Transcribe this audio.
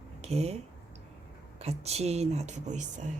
이렇게 같이 놔두고 있어요.